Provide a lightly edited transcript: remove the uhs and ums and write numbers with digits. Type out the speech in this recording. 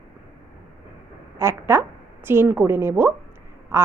একটা চেন করে নেব।